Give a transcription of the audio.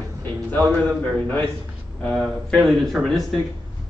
K-means algorithm, very nice, fairly deterministic.